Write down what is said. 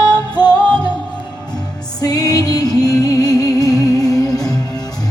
Воду синіх гір.